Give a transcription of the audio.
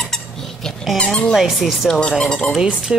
And Lacey's still available. These two